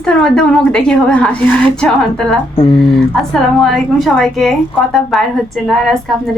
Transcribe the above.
তোর মধ্যে মুখ দেখি হবে হাসি হচ্ছে আমার তোলা। আসসালামু আলাইকুম সবাইকে। কথা বাইর হচ্ছে না, আর আজকে আপনাদের।